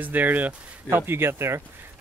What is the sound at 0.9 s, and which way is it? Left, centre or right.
Speech, right.